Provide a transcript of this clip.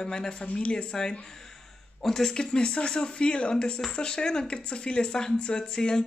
Bei meiner Familie sein. Und es gibt mir so, so viel und es ist so schön und gibt so viele Sachen zu erzählen.